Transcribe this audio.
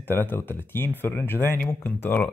33 في ال range ده، يعني ممكن تقرا.